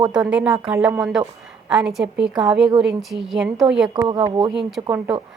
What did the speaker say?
పోతుంది నా కళ్ళ ముందు అని చెప్పి కావ్య గురించి ఎంతో ఎక్కువగా ఊహించుకుంటూ.